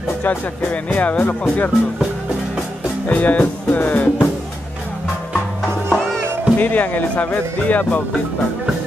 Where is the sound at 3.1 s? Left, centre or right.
Left.